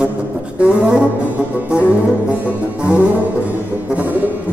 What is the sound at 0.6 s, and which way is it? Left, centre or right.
Music, centre.